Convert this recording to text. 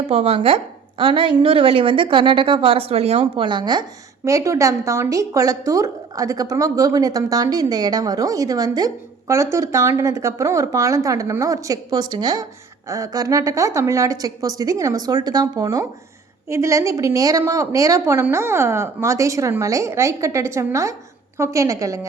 போவாங்க. ஆனால் இன்னொரு வழி வந்து கர்நாடகா ஃபாரஸ்ட் வழியாகவும் போகலாங்க. மேட்டூர் டேம் தாண்டி கொளத்தூர், அதுக்கப்புறமா கோபிநத்தம் தாண்டி இந்த இடம் வரும். இது வந்து கொளத்தூர் தாண்டினதுக்கப்புறம் ஒரு பாலம் தாண்டினோம்னா ஒரு check போஸ்ட்டுங்க. Karnataka Tamil Nadu check post இது. இங்கே நம்ம சொல்லிட்டு தான் போகணும். இதுலேருந்து இப்படி நேராக போனோம்னா மாதேஸ்வரன் மலை, ரைட் கட் அடித்தோம்னா ஒகேனக்கல்லுங்க.